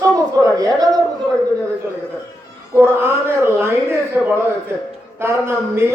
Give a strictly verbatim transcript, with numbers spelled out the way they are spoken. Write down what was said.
বছর আগে, এক হাজার বছর আগে দুনিয়াতে চলে গেছেন। কোরআনের লাইনে এসে বড় হয়েছে, তার নাম।